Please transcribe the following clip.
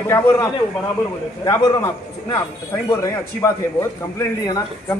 क्या बोल रहा हूँ? बराबर बोले। क्या बोल रहा हूँ आप? नहीं, आप सही बोल रहे हैं, अच्छी बात है, बहुत कंप्लेंट ली है ना।